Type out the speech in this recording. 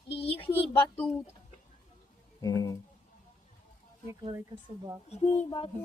І їхній батут. Як велика собака. Їхній батут.